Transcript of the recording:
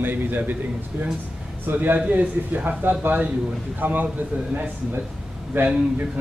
Maybe they're a bit inexperienced. So the idea is if you have that value and you come out with an estimate, then you can